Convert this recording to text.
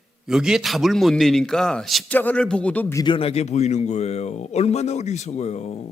여기에 답을 못 내니까 십자가를 보고도 미련하게 보이는 거예요. 얼마나 어리석어요.